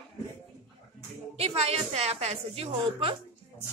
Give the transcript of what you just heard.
E vai até a peça de roupa.